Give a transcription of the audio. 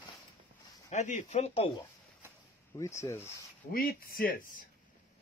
هذه في القوة. 8 16. 8 16.